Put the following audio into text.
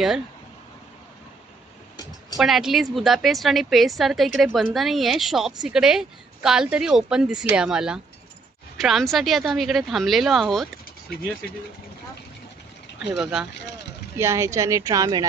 पण at least Budapest आणि पेस्टसारखं इकडे बंद नाही आहे. शॉप्स इकडे काल तरी ओपन दिसले आम्हाला. ट्रामसाठी आता आम्ही इकडे थांबलेलो आहोत. Senior citizen. हे बघा, या ह्याच्याने ट्राम येणार.